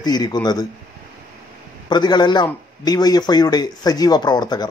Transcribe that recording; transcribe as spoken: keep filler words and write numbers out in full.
എത്തിയിരിക്കുന്നത്. പ്രതികളെല്ലാം ഡിവൈഎഫ്ഐയുടെ സജീവ പ്രവർത്തകർ.